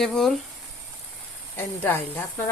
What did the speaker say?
Vegetable and ডাইল। আপনারা।